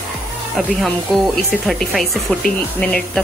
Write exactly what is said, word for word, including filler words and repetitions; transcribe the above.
अभी हमको इसे पैंतीस से चालीस मिनट तक।